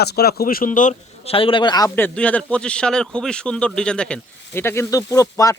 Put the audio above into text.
কাজ করা খুবই সুন্দর শাড়িগুলো একবার আপডেট 2025 সালের খুবই সুন্দর ডিজাইন দেখেন। এটা কিন্তু পুরো পাট।